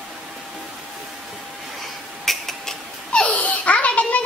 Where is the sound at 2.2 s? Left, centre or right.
Centre.